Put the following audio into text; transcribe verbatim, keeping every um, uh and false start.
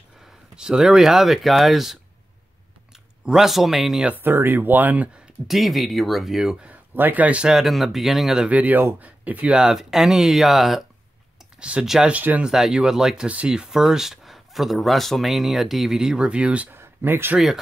So there we have it, guys. WrestleMania thirty-one D V D review. Like I said in the beginning of the video, if you have any uh, suggestions that you would like to see first for the WrestleMania D V D reviews, make sure you